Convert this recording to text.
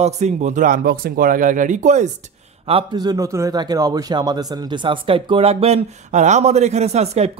বন্ধুরা, আনবক্সিং করার আগে একটা রিকোয়েস্ট, আপনি যদি নতুন হয়ে থাকেন অবশ্যই আমাদের চ্যানেলটি সাবস্ক্রাইব করে রাখবেন। আর আমাদের এখানে সাবস্ক্রাইব